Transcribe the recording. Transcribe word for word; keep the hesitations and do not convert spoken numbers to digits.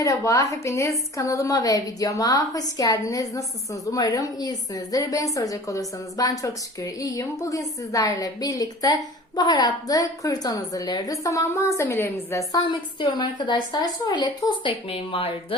Merhaba, hepiniz kanalıma ve videoma hoş geldiniz. Nasılsınız? Umarım iyisinizdir. Ben soracak olursanız ben çok şükür iyiyim. Bugün sizlerle birlikte baharatlı kruton hazırlıyoruz. Tamam, malzemelerimizi de saymak istiyorum arkadaşlar. Şöyle tost ekmeğim vardı.